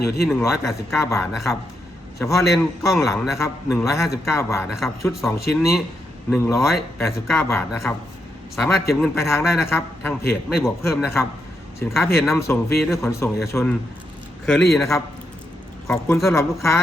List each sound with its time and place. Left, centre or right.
0.0 s speech: left
0.3 s a man's voice: centre
9.0 s a man's voice: centre
9.4 s a man's voice: centre